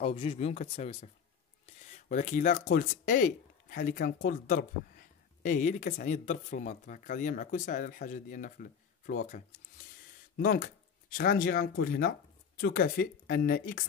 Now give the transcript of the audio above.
أو بجوج بهم كتساوي صفر. ولكن الا قلت et بحال اللي كنقول الضرب، et هي اللي كتعني الضرب في ال maths، القضية معكوسة على الحاجة ديالنا في الواقع. Donc اش غنجي غنقول هنا؟ تكافئ ان x.